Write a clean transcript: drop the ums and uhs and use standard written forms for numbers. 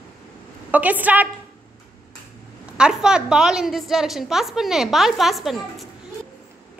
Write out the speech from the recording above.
Okay, start. Arfat, ball in this direction. Pass பண்ணு, பால் pass பண்ணு.